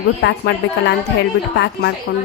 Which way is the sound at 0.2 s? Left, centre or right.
Left.